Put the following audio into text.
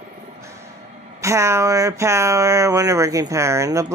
Power, power, wonder-working power in the